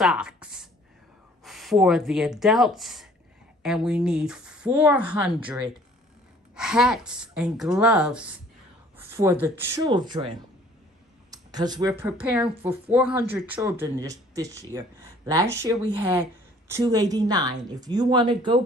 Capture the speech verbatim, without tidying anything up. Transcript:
Socks for the adults, and we need four hundred hats and gloves for the children, because we're preparing for four hundred children this, this year. Last year we had two eighty-nine. If you want to go